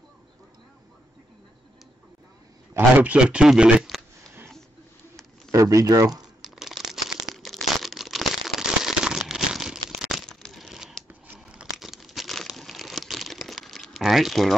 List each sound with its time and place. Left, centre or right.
3.0 s speech: centre
5.5 s speech: right
6.2 s crumpling: centre
7.3 s a sound: centre
11.3 s crumpling: centre